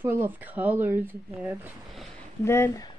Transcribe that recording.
Full of colors, and then.